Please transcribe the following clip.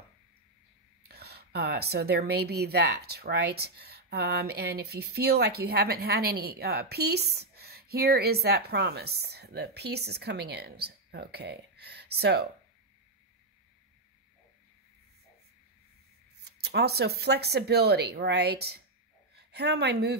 So there may be that, right? And if you feel like you haven't had any peace, here is that promise. The peace is coming in. Okay. So also flexibility, right? How am I moving?